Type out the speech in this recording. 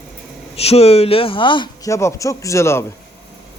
Şöyle ha kebap çok güzel abi.